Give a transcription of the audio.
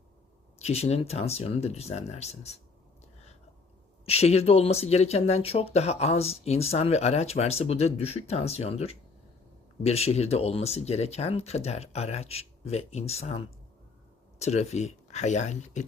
Kişinin tansiyonunu da düzenlersiniz. Şehirde olması gerekenden çok daha az insan ve araç varsa bu da düşük tansiyondur. Bir şehirde olması gereken kadar araç ve insan trafiği hayal.